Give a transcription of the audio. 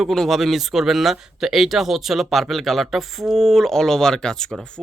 কোনোভাবে মিস করবেন না। তো এইটা হচ্ছে হলো পার্পেল কালারটা, ফুল অল ওভার কাজ করা।